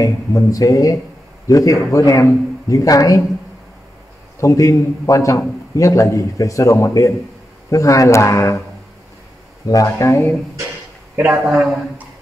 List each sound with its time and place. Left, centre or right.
0.0 s a man's voice: left
4.4 s a man's voice: left
9.7 s a man's voice: left
11.2 s a man's voice: centre